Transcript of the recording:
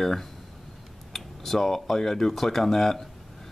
Here. So all you gotta do is click on that.